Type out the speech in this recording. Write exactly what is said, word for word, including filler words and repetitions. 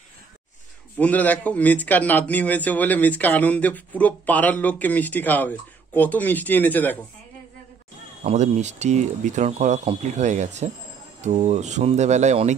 বন্ধুরা দেখো, মেচকার নাতনি হয়েছে বলে মেচকা আনন্দে পুরো পাড়ার লোককে মিষ্টি খাওয়াবে। কত মিষ্টি এনেছে দেখো। আমাদের মিষ্টি বিতরণ করা কমপ্লিট হয়ে গেছে। তো সন্ধেবেলায় অনেক।